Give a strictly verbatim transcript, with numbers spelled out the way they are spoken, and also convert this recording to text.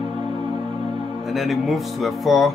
And then it moves to a four.